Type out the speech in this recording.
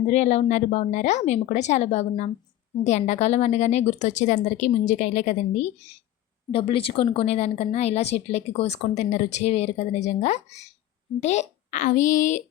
అందరూ ఎలా ఉన్నారు? బాగున్నారా? మేము కూడా చాలా బాగున్నాం. ఇంకా ఎండాకాలం అనగానే గుర్తొచ్చేది అందరికీ ముంజికాయలే కదండి. డబ్బులు ఇచ్చి కొనుక్కునే దానికన్నా ఇలా చెట్లెక్కి కోసుకొని తిన్న రుచే వేరు కదా నిజంగా. అంటే అవి.